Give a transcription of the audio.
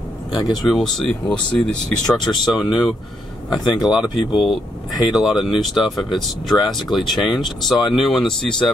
I guess we will see. We'll see. These trucks are so new. I think a lot of people hate a lot of new stuff if it's drastically changed. So I knew when the C7